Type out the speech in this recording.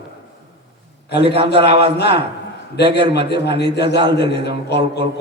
খালি কান্দার আওয়াজ না, ডেগের মধ্যে পানিতে জাল দিলে যেমন কল কল।